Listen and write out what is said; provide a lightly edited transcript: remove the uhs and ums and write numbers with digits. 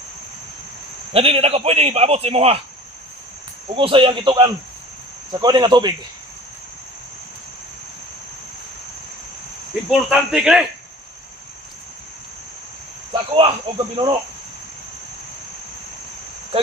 Nga dili nako pwedeng ipaabot sa imuha. Ug unsay ang gitug-an sa kuning nga tubig. Importante kini sa kuha og pinuno.